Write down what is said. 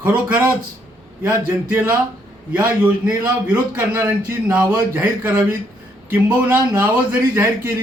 खरोखरच या जनतेला या योजनेला विरोध करणाऱ्यांची नावं जाहीर करावीत, किंबहुना नावं जरी जाहीर केली.